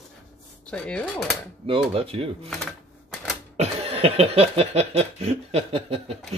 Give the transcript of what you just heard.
Is that you or? No, that's you.